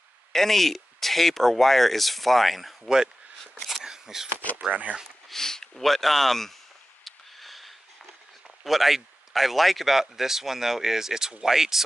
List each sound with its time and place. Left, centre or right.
0.3 s speech: centre
3.8 s a sound: centre
4.6 s speech: right
5.3 s speech: centre
7.1 s a sound: centre
8.6 s speech: centre